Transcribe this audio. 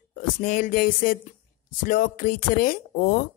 Snail जैसे slow creature है वो।